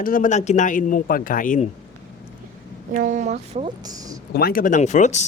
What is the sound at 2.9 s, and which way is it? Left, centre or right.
Speech, right.